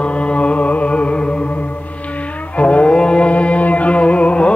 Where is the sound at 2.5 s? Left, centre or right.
Left.